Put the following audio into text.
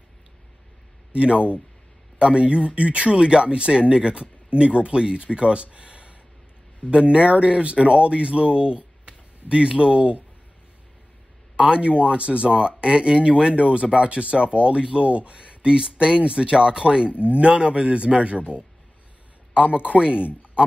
You know, I mean, you truly got me saying nigger, Negro, please, because the narratives and all these little nuances or innuendos about yourself, all these things that y'all claim, none of it is measurable. I'm a queen.